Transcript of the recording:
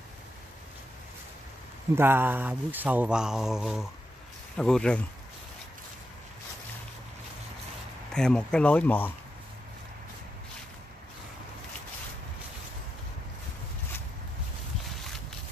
Chúng ta bước sâu vào khu rừng theo một cái lối mòn.